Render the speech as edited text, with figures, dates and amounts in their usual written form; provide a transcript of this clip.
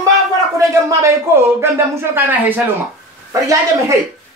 N be a fo la kotenke maabee ko Gambia musoolu kana hei saloo ma. Bari Yaya Jammeh hei.